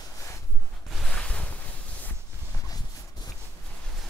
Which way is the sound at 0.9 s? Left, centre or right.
Centre.